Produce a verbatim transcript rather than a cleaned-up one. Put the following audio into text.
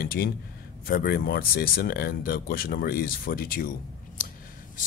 February March session, and the question number is forty-two.